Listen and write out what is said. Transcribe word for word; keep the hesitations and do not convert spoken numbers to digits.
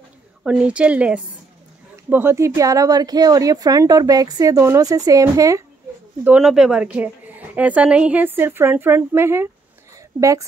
और नीचे लेस, बहुत ही प्यारा वर्क है। और ये फ्रंट और बैक से दोनों से सेम है, दोनों पे वर्क है, ऐसा नहीं है सिर्फ फ्रंट फ्रंट में है, बैक।